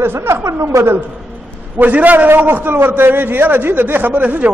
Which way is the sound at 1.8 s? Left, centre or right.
Right.